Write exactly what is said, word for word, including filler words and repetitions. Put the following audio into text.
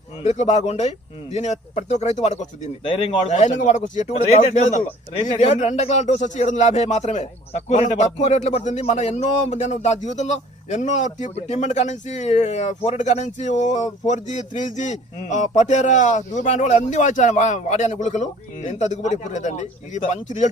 పిలకలు బాగుండయి. దీన్ని ప్రతి ఒక్క రైతు వాడుకోవచ్చు దీన్ని. ధైర్యంగా వాడుకోవచ్చు. ధైర్యంగా వాడుకోవచ్చు. ఎటువంటి డౌట్ రేట్ ఎట్లా లేదు. ఉందబ్బా? రేట్ ఎట్లా ఈ రేట్ రెండు ఎకరాల డోసు వచ్చి ఏడు వందల యాభై మాత్రమే. తక్కువ రేటే. తక్కువ రేట్లో పడుతుంది. మనం ఎన్నో, నేను నా జీవితంలో ఎన్నో టీమెంట్ కానించి, ఫోర్ హండ్రెడ్ కానించి, four G, three G, Patera, దూబాండ్ వాళ్ళు అన్ని వాడాను వాడాను గుళికలు. ఎంత దిగుబడి ఎప్పుడు లేదండి. ఇది మంచి రిజల్ట్.